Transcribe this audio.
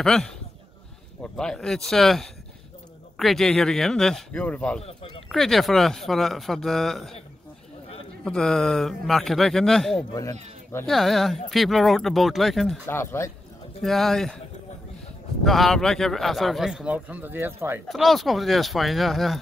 Goodbye. It's a great day here again, isn't it? Beautiful. Great day for the market, like, isn't it? Oh, brilliant. Brilliant. Yeah. People are out and about, like, and that's right. Yeah. No harm, like, after everything. Come out from the day is fine. The always come from the day is fine, yeah.